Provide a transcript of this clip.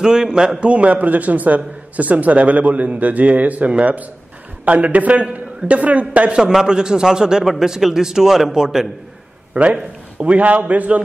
Two map projection systems are available in the GIS and maps, and different types of map projections also there, but basically these two are important, right? We have based on